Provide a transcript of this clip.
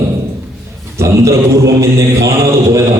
തന്ത്രപൂർവം എന്നെ കാണാതെ പോയതാണ്.